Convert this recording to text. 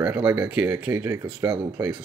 I like that kid, KJ Costello, who plays for